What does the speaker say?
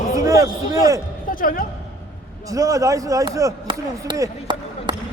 Good 수비, good 수비. 터치 아니야? 지성아, nice, nice. Good 수비, good 수비.